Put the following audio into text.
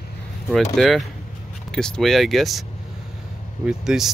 Right there, quickest way I guess, with these